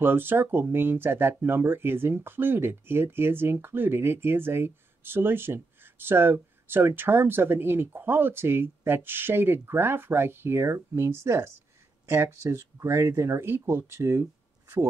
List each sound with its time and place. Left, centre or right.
0.0 s speech: right